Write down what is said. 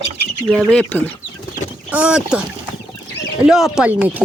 Вже випили. Ото. Льопальники.